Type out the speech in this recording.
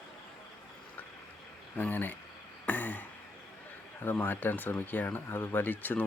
അങ്ങനെ അത് മാറ്റാൻ ശ്രമിക്കുകയാണ്. അത് വലിച്ചു.